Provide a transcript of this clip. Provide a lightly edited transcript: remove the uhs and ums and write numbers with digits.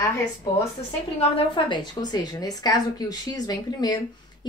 A resposta sempre em ordem alfabética, ou seja, nesse caso aqui o X vem primeiro e